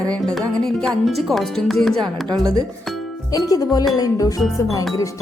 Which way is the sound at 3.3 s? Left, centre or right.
Left.